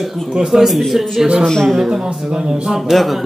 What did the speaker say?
Quest Quest'ten de geliyor. bitirince Quest'ten de geliyor. Monster'dan geliyor. Bir dakika.